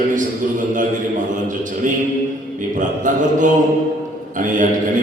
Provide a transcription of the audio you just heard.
सद्गुरू गंगागिरी महाराजांच्या चरणी मी प्रार्थना करतो आणि या ठिकाणी.